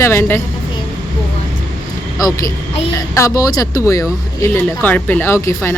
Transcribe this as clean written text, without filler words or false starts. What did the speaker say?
വേണ്ടേ? ഓക്കെ. ആ ബോ ചത്തുപോയോ? ഇല്ലില്ല, കുഴപ്പമില്ല. Okay, fine.